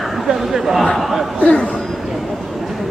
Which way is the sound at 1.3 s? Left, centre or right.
Left.